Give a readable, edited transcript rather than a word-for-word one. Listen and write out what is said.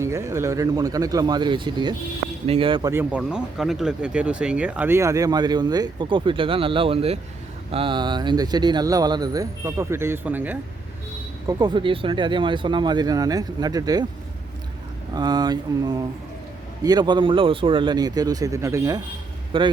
நீங்கள் இதில் 2-3 கணுக்களை மாதிரி வச்சுட்டு நீங்கள் பதியம் போடணும். கணுக்களை தேர்வு செய்யுங்க. அதையும் அதே மாதிரி வந்து கொக்கோ ஃபீட்டில் தான் நல்லா வந்து இந்த செடி நல்லா வளருது. கொக்கோ ஃபீட்டை யூஸ் பண்ணுங்கள். கொக்கோ ஃபீட் யூஸ் பண்ணிவிட்டு அதே மாதிரி சொன்ன மாதிரி நான் நட்டுட்டு ஈரப்பதம் உள்ள ஒரு சூழலில் நீங்கள் தேர்வு செய்து நடுங்க. பிறகு.